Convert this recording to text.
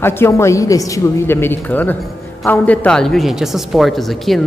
Aqui é uma ilha, estilo ilha americana. Ah, um detalhe, viu, gente? Essas portas aqui